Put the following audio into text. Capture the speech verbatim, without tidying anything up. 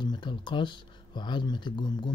القص وعظمة الجمجمة.